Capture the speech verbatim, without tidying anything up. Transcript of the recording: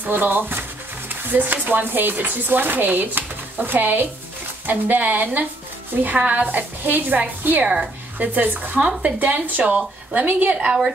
Little, is this just one page? It's just one page, okay? And then we have a page back here that says confidential. Let me get our